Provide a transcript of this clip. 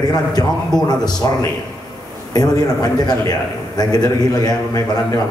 කියනවා ජාම්බූනද ස්වර්ණය. එහෙම තියෙන පංචකල්යාණි. දැන් ගෙදර ගිහිල්ලා ගෑනු ළමයි බලන්න එපා.